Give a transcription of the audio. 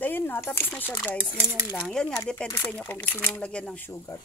Ayun na, tapos na siya guys. Ganyan lang. Yan nga, depende sa inyo kung gusto niyo lagyan ng sugar.